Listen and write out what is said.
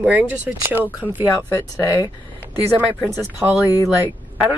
Wearing just a chill, comfy outfit today. These are my Princess Polly, like, I don't